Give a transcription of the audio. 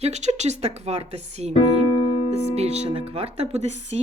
Якщо чиста кварта 7, збільшена кварта буде 7.